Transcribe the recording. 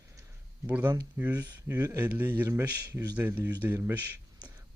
Buradan 100, 150, 25, %50, %25.